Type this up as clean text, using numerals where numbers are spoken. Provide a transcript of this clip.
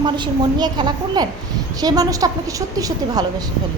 মানুষের মন নিয়ে খেলা করলেন, সেই মানুষটা আপনাকে সত্যি সত্যি ভালোবেসে ফেলবে।